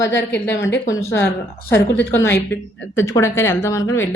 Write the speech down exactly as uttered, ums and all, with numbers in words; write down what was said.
బజార్కి వెళ్ళామండి. కొంచెం సరుకులు తెచ్చుకుందాం, అయిపోయి తెచ్చుకోవడానికి వెళ్దాం అనుకుని వెళ్ళాం.